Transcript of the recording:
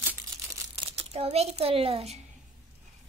Strawberry colour.